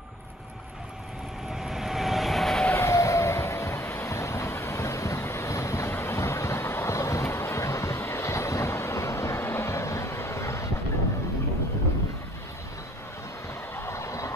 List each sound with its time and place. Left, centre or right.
1.5 s vehicle: centre
2.7 s vehicle: left
13.7 s vehicle: left